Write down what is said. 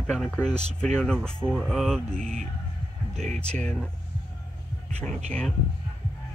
Pounding Crew. This is video number 4 of the day 10 training camp.